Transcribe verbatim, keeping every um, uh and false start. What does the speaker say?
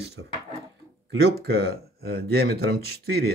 Клепка диаметром четыре.